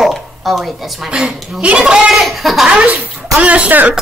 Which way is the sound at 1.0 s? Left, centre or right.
Centre.